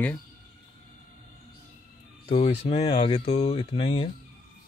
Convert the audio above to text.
तो इसमें आगे तो इतना ही है।